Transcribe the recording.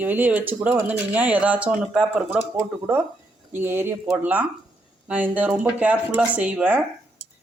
வெளியே வச்சு கூட வந்து நீங்கள் ஏதாச்சும் ஒன்று பேப்பர் கூட போட்டு கூட நீங்கள் எரிய போடலாம். நான் இந்த ரொம்ப கேர்ஃபுல்லாக செய்வேன்.